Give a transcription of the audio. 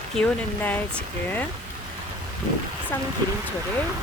비 오는 날 지금 섬기린초를